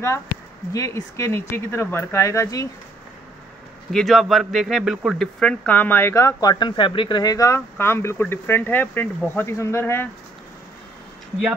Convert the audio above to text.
ये इसके नीचे की तरफ वर्क आएगा जी। ये जो आप वर्क देख रहे हैं बिल्कुल डिफरेंट काम आएगा, कॉटन फैब्रिक रहेगा, काम बिल्कुल डिफरेंट है, प्रिंट बहुत ही सुंदर है। ये आप।